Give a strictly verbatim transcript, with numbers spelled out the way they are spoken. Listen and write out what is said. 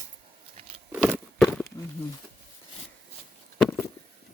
Угу.